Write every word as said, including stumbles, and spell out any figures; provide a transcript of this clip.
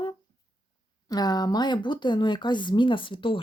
Е, Має бути, ну, якась зміна світогляду.